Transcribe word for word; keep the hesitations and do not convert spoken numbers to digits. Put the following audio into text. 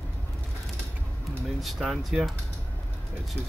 The main stand here, which is